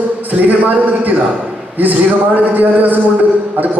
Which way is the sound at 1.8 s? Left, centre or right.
Right.